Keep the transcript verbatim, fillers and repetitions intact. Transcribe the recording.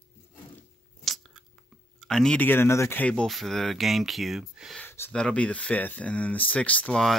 I need to get another cable for the GameCube, so that'll be the fifth. And then the sixth slot.